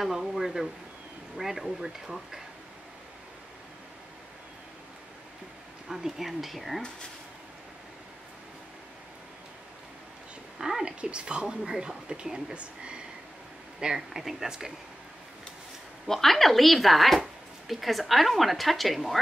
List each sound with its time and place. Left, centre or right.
0.0 s a woman's voice: centre
5.9 s speech: centre
10.6 s a woman's voice: centre
16.1 s speech: centre